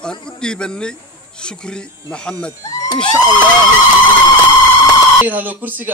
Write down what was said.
Aan u dhiibannay Shukri Maxamed, insha Allahu. Yidhahdo kursiga.